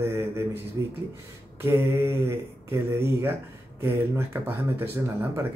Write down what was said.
De Mrs. Bickley, que le diga que él no es capaz de meterse en la lámpara.